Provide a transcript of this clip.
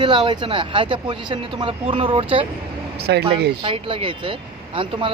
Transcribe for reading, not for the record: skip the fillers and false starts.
लावायचं नाही, हाय त्या पोझिशनने तुम्हाला पूर्ण रोडच्या साईडला घ्यायचं. साईडला घ्यायचं आहे आणि तुम्हाला.